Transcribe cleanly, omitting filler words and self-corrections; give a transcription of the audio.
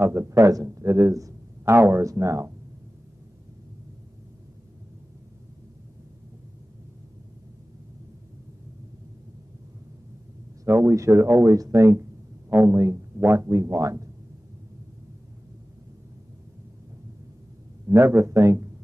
Of the present. It is ours now. So we should always think only what we want. Never think